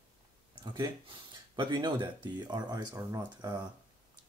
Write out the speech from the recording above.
Okay, but we know that the RIs are not